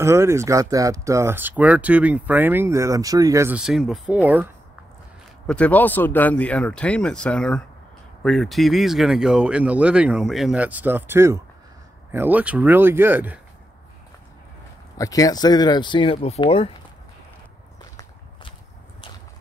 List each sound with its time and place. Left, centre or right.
0.0 s speech: centre
5.5 s speech: centre
15.0 s speech: centre